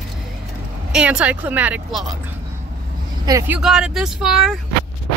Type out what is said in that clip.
Anticlimactic vlog. And if you got it this far,